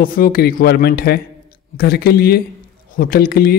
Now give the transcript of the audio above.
सोफों की रिक्वायरमेंट है, घर के लिए, होटल के लिए।